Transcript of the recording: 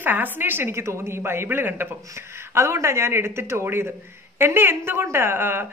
Fascination എനിക്ക് തോന്നി ഈ ബൈബിള് കണ്ടപ്പം. അതുകൊണ്ടാണ് ഞാൻ എടുത്തിട്ട് ഓടിയത്. എന്നെ എന്തുകൊണ്ടാ?